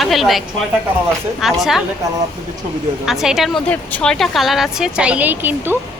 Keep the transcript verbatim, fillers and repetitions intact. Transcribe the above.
Travel bag. ছয়টা colour আছে। আচ্ছা। কালার আপনাকে ছবি দিয়ে দেবো। আচ্ছা, এটার মধ্যে ছয়টা কালার আছে, চাইলেই কিন্তু।